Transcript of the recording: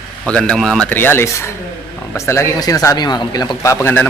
Magandang mga materyales. Basta lagi kong sinasabi, mga kamukil, ang pagpapaganda ng